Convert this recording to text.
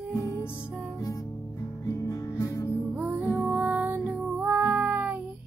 Yourself. You wouldn't wonder why.